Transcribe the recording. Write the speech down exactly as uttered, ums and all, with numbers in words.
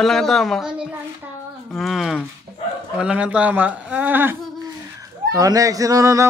Walang ang tama. Ano lang tama. Hmm. Walang ang tama. Ah. Oh, next, sino na?